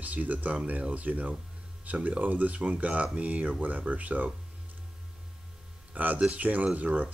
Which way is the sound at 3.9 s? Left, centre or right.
Right.